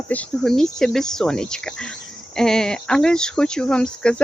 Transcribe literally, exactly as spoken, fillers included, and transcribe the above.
Затишного місця без сонечка. Е, але ж хочу вам сказати,